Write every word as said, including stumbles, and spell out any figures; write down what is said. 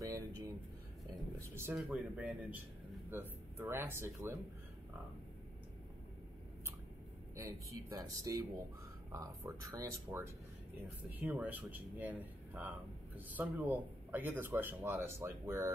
Bandaging and a specific way to bandage the thoracic limb um, and keep that stable uh, for transport if the humerus, which again, because um, some people, I get this question a lot, it's like where